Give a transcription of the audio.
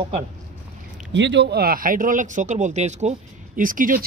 ये जो hydraulic soccer बोलते हैं इसको, इसकी जो।